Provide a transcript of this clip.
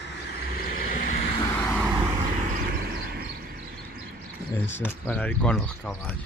Eso es para ir con los caballos.